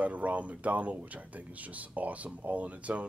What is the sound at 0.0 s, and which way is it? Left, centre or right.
Speech, right.